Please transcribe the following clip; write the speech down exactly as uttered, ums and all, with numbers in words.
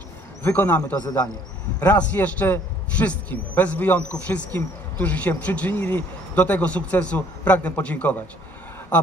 Wykonamy to zadanie. Raz jeszcze wszystkim, bez wyjątku wszystkim, którzy się przyczynili do tego sukcesu, pragnę podziękować. A